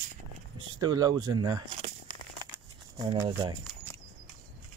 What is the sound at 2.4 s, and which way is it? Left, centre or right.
Crumpling, centre.